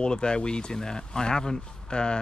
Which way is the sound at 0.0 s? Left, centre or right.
Left.